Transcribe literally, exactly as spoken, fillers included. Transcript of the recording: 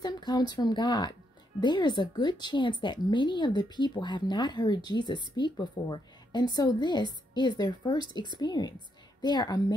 Wisdom comes from God. There is a good chance that many of the people have not heard Jesus speak before, and so this is their first experience. They are amazed.